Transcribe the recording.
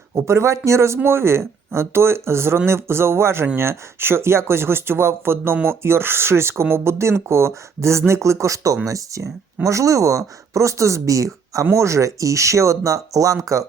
У приватній розмові той зронив зауваження, що якось гостював в одному йоркширському будинку, де зникли коштовності. Можливо, просто збіг, а може, і ще одна ланка.